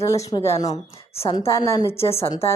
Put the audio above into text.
లక్ష్మిగాను, సంతానాన్నిచ్చే.